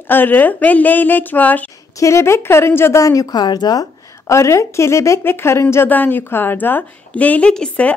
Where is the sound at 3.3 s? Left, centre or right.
Left.